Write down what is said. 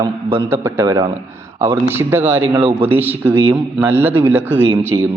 ബന്ധപ്പെട്ടവരാണ്. അവർ നിഷിദ്ധ കാര്യങ്ങളെ ഉപദേശിക്കുകയും നല്ലത് വിലക്കുകയും ചെയ്യുന്നു.